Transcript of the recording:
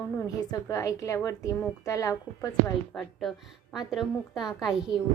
म्हणून हे सगळं ऐकल्यावरती मुक्ताला खूपच वाईट वाटतं. मात्र मुक्ता काहीही.